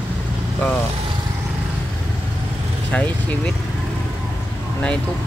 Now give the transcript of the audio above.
ก็ ใช้ชีวิต ในทุก